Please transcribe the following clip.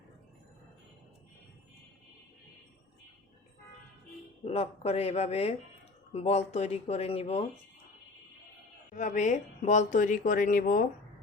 Lock করে এভাবে বল তৈরি করে নিব। এভাবে বল তৈরি করে নিব।